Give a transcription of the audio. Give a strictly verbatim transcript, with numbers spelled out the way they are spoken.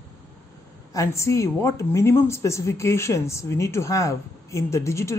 and see what minimum specifications we need to have in the digital.